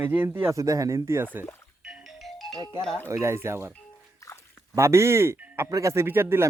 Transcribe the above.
এই যে এন্তি আছে, দেখেন এন্তি আছে, ওই যাইছে আবার। ভাবি আপনার কাছে বিচার দিলাম।